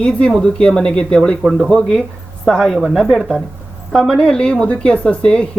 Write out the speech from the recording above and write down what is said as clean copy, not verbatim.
Easy ಮುದುಕಿಯ ಮನೆಗೆ ತೆವಳಿಕೊಂಡು ಹೋಗಿ ಸಹಾಯವನ್ನು ಬೇಡ್ತಾನೆ. ಆ ಮನೆಯಲ್ಲಿ ಮುದುಕಿಯ ಸೊಸೆ.